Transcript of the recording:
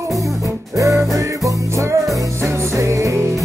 Everyone turns to see.